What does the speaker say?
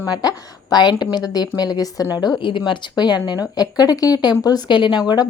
అనమాట. పాయింట్ మీద దీపం వెలిగిస్తున్నాడు. ఇది మర్చిపోయాను నేను. ఎక్కడికి టెంపుల్స్కి వెళ్ళినా కూడా.